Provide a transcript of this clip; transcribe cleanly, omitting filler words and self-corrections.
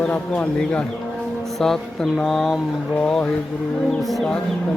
Bhavani Garh. Satnam Waheguru.